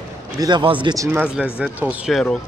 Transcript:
Bir de vazgeçilmez lezzet Tostçu Erol.